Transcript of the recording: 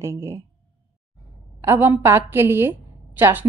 देंगे। अब हम पाक के लिए चाशनी।